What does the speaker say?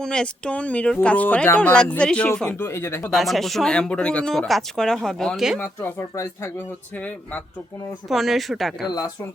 Stone mirror কাজ করা, এটা লাক্সারি শিফন। কিন্তু এই যে দেখো, দামান পোর্শন এমব্রয়ডারি কাজ করা। কাজ করা হবে, ওকে। মাত্র অফার প্রাইস থাকবে হচ্ছে মাত্র 1500 টাকা। 1500 টাকা। এটা লাস্ট।